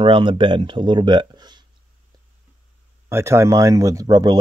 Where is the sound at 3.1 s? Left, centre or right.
Centre.